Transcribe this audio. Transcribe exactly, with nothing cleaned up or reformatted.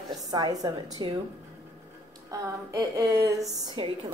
The size of it too. Um, it is, here you can